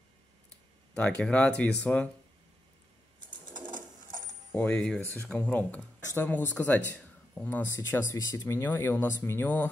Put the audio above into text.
Так, игра отвисла. Ой-ой-ой, слишком громко. Что я могу сказать? У нас сейчас висит меню, и у нас меню.